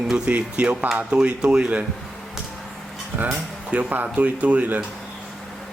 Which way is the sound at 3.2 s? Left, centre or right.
Right.